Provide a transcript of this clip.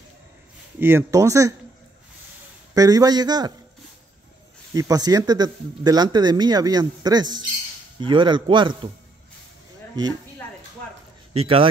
Y entonces, pero iba a llegar. Y pacientes delante de mí habían tres. Y yo era el cuarto. Y cada